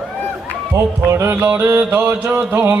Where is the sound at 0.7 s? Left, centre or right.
Right.